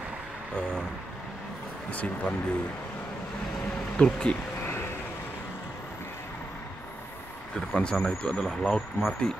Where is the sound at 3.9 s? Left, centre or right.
Centre.